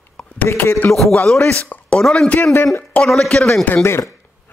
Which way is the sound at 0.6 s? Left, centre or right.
Left.